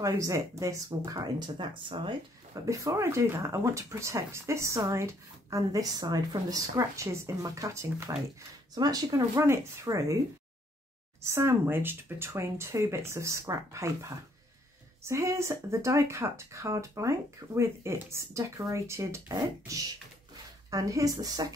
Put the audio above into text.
Close it, this will cut into that side. But before I do that, I want to protect this side and this side from the scratches in my cutting plate. So I'm actually going to run it through, sandwiched between two bits of scrap paper. So here's the die cut card blank with its decorated edge. And here's the second.